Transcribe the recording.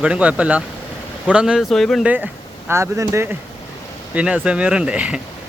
ഇവിടെയും കുഴപ്പമില്ല. കൂടെ ഒന്ന് സോയിബുണ്ട്, ആബിദുണ്ട്, പിന്നെ സമീറുണ്ട്.